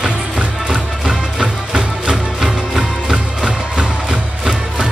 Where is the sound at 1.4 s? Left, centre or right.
Right.